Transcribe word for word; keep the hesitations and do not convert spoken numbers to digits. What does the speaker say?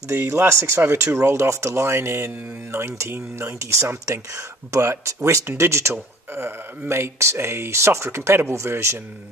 The last six five oh two rolled off the line in nineteen ninety something, but Western Digital uh, makes a software compatible version.